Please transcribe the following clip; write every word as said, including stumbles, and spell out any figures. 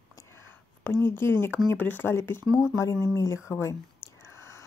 В понедельник мне прислали письмо от Марины Мелеховой.